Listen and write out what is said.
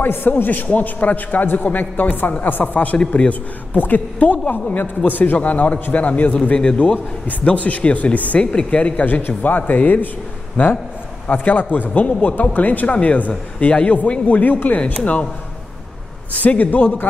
Quais são os descontos praticados e como é que está essa faixa de preço. Porque todo argumento que você jogar na hora que estiver na mesa do vendedor, e não se esqueça, eles sempre querem que a gente vá até eles, né? Aquela coisa, vamos botar o cliente na mesa e aí eu vou engolir o cliente. Não. Seguidor do canal.